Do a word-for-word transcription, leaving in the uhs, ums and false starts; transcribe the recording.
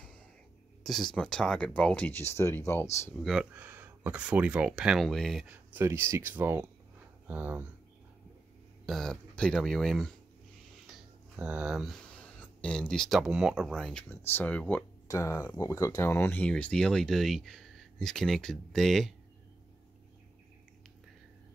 This is my target voltage is thirty volts. We've got like a forty volt panel there, thirty-six volt um, uh, P W M, um, and this double M O T arrangement. So what, uh, what we've got going on here is the L E D is connected there.